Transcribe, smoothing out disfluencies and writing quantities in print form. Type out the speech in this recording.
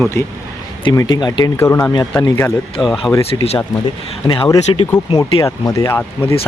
होती. ती meeting attend करून आम्ही आत्ता निघालोत हावरे सिटीच्या आतमध्ये. आणि हावरे सिटी खूप मोठी आहे आतमध्ये. आतमध्ये.